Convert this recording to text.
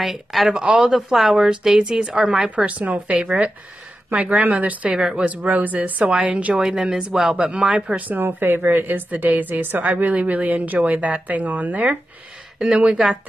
Out of all the flowers, daisies are my personal favorite. My grandmother's favorite was roses, so I enjoy them as well. But my personal favorite is the daisy, so I really, really enjoy that thing on there. And then we got